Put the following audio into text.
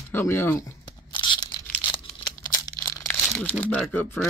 Help me out. Where's my backup friend?